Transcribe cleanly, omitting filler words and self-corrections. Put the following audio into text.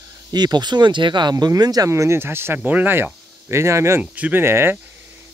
이 복숭은 제가 먹는지 안 먹는지는 사실 잘 몰라요. 왜냐하면 주변에